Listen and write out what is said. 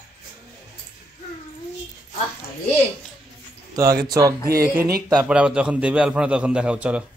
তো আগে চক দিয়ে এঁকে নিক, তারপরে আবার যখন দেবে আলপনা তখন দেখাবো। চলো।